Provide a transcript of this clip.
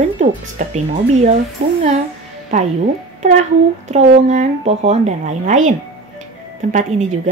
Bentuk seperti mobil, bunga, payung, perahu, terowongan, pohon, dan lain-lain. Tempat ini juga